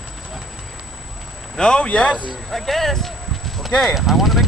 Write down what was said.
No, yes? I guess. Okay, I want to make